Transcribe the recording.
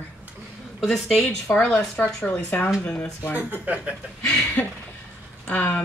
With a stage far less structurally sound than this one.